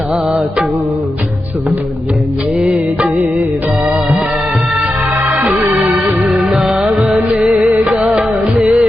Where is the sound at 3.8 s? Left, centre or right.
Centre.